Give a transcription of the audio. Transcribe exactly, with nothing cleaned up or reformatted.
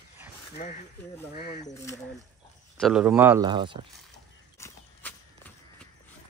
चलो रुमाल लहा सर।